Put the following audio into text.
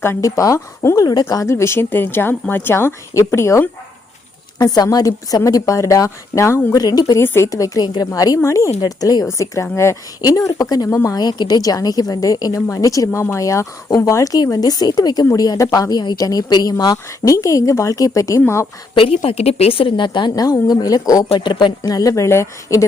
கண்டிப்பா உங்களோட காதல் விஷயம் தெரிஞ்சா மச்சான் எப்படியோ சம்மதிப்பாருடா, நான் உங்க ரெண்டு பேரையும் சேர்த்து வைக்கிறேங்கிற மாதிரி மணி அந்த இடத்துல யோசிக்கிறாங்க. இன்னொரு பக்கம் நம்ம மாயா கிட்ட ஜானகி வந்து, என்ன மன்னிச்சிருமா மாயா, உன் வாழ்க்கையை வந்து சேர்த்து வைக்க முடியாத பாவி ஆயிட்டானே பெரியம்மா. நீங்க எங்க வாழ்க்கையை பத்தி பெரியப்பா கிட்ட பேசுறதா தான் நான் உங்க மேல கோவப்பட்டிருப்பேன். நல்ல வேளை இந்த